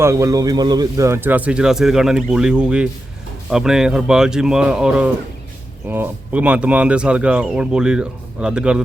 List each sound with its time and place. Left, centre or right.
0.0 s speech: centre